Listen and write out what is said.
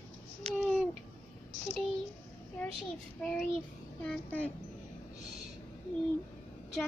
And today, Yoshi's very sad that she just.